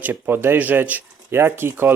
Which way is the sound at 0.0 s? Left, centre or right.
Right.